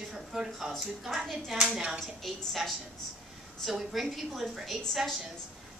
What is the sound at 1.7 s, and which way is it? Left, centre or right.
Speech, centre.